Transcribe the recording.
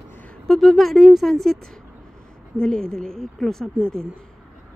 Pababa na yung sunset. Dali, dali. Close up natin.